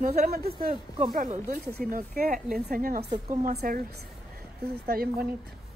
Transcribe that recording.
No solamente usted compra los dulces, sino que le enseñan a usted cómo hacerlos. Entonces está bien bonito.